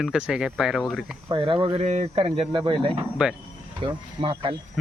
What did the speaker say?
कसं आहे काय पायरा वगैरे काय? पैरा वगैरे करंजातला बैल आहे. तो महाकाल.